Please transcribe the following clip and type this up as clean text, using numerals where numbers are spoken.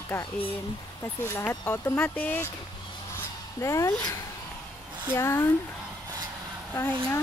Pagkain. Kasi lahat automatic. Then, yan. Pahinga.